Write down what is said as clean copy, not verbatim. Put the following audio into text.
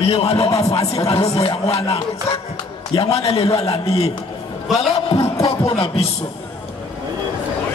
Maloba Francis Kalombo yango wana. Yango wana lelo alandi ye. Voilà pourquoi mpona biso.